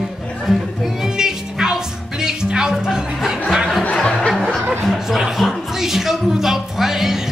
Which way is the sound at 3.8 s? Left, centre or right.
Centre.